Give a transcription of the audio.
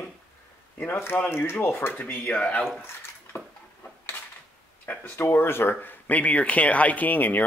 You know, it's not unusual for it to be out at the stores, or maybe you're hiking and you're